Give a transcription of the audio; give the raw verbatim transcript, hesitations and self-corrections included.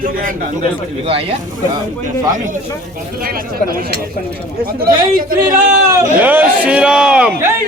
ఇగో అయ్యా స్వామి. జై శ్రీరామ్. జై శ్రీరామ్.